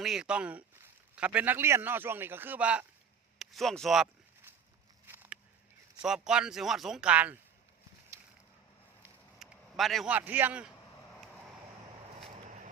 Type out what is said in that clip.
นี่ต้อง คันเป็นนักเรียนเนาะ ช่วงนี้ก็คือว่าช่วงสอบ สอบก่อนสิฮอดสงกรานต์ บัดนี้ฮอดเที่ยง